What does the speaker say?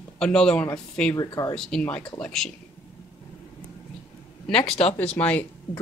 Another one of my favorite cars in my collection. Next up is my